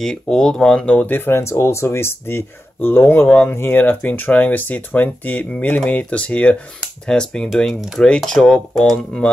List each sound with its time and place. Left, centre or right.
0.0 s speech: centre
0.9 s speech: left; by 8.9 s centre